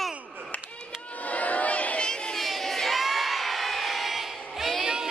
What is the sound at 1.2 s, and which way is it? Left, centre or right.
Crowd, left.